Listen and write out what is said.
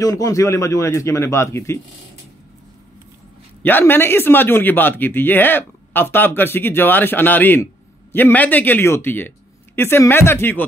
कौन सी वाली माजून है जिसकी मैंने बात की थी? यार मैंने इस माजून की बात की थी, ये है आफ्ताब करशी की जवारिश अनारीन, ये मैदे के लिए होती है, इससे मैदा ठीक होता।